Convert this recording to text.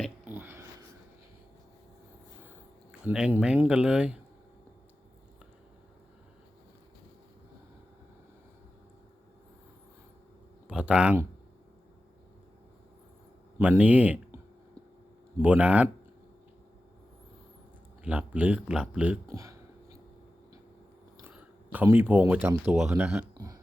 มันแอ่งแม้งกันเลย เป่าตัง มันนี่ โบนัส หลับลึก หลับลึก เขามีโพรงประจำตัวเขานะฮะ